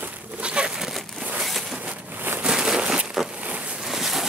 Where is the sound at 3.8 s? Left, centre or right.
Centre.